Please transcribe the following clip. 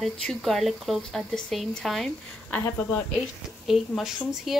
Added 2 garlic cloves at the same time. I have about eight mushrooms here.